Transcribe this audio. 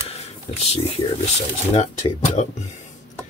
Let's see here. This side's not taped up.